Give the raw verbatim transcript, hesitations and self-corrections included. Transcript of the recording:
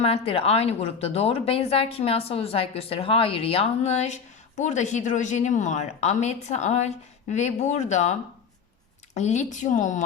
Elementleri aynı grupta, doğru. Benzer kimyasal özellik gösterir. Hayır, yanlış. Burada hidrojenim var, ametal ve burada lityumum.